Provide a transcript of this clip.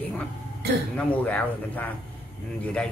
Nó mua gạo thì người ta về đây.